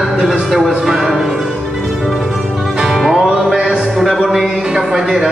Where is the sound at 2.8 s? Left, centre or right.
Centre.